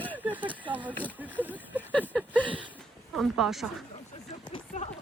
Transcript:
Я так само запишу. Он Паша.